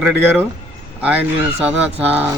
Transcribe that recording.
రెడ్డి గారు ఆయన సదా.